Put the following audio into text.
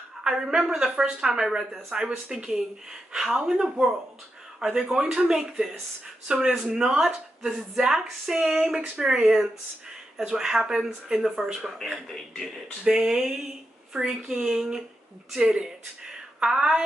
I remember the first time I read this, I was thinking, how in the world are they going to make this so it is not the exact same experience as what happens in the first book? And they did it. They freaking did it. I